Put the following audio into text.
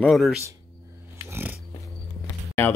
Motors. Now.